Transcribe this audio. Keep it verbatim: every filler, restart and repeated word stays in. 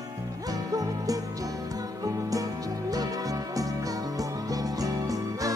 I'm gonna get you, I'm gonna get you, look out, 'cause I'm gonna get you.